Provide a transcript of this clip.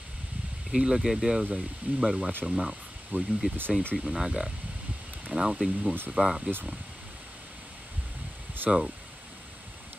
He looked at Dale, was like, you better watch your mouth, or you get the same treatment I got. And I don't think you're going to survive this one. So